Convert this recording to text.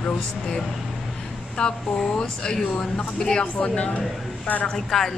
Roasted. Tapos, ayun, nakabili ako ng para kay Kali.